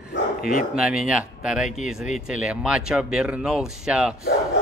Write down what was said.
Вид на меня, дорогие зрители. Мачо вернулся.